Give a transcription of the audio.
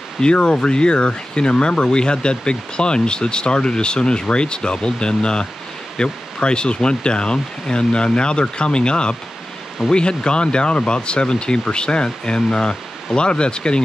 Year over year, you know, remember we had that big plunge that started as soon as rates doubled, and prices went down, and now they're coming up. And we had gone down about 17%, and a lot of that's getting